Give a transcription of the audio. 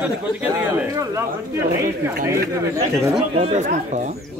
केदादा?